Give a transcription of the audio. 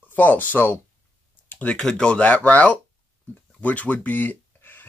False. So they could go that route, which would be